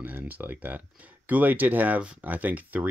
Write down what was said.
End like that. Goulet did have, I think, 3